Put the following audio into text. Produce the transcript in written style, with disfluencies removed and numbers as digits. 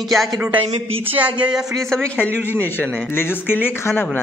कि आखिर वो टाइम में पीछे आ गया या फिर ये सब एक हेल्यूसिनेशन है। लिज उसके लिए खाना बना।